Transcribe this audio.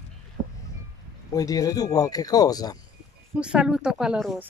Vuoi dire tu qualche cosa? Un saluto caloroso.